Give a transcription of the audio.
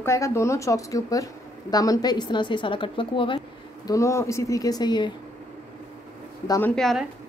आएगा दोनों चौक्स के ऊपर दामन पे इस तरह से सारा कटवर्क हुआ हुआ है, दोनों इसी तरीके से ये दामन पे आ रहा है।